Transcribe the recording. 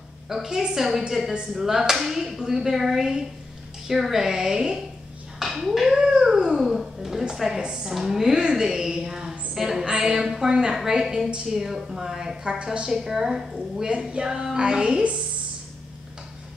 Okay, so we did this lovely blueberry puree. Woo! It looks like a smoothie. Yes. And I am pouring that right into my cocktail shaker with ice.